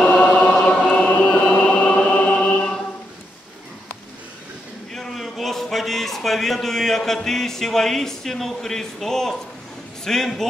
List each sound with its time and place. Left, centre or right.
0.3 s choir: left
1.2 s choir: centre
4.9 s a sound: centre
7.2 s speech: centre